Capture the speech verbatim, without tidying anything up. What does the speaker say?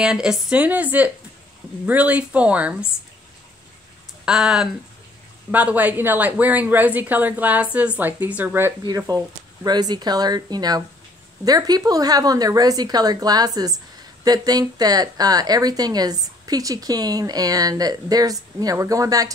And as soon as it really forms, um, by the way, you know, like wearing rosy colored glasses, like these are ro- beautiful rosy colored, you know, there are people who have on their rosy colored glasses that think that uh, everything is peachy keen and there's, you know, we're going back to